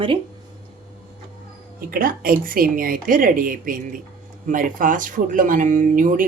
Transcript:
మరి ఇక్కడ ఎగ్ సేమియా అయితే రెడీ అయిపోయింది. మరి ఫాస్ట్ ఫుడ్లో మనం.